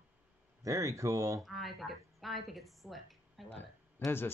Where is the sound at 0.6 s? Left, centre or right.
Right.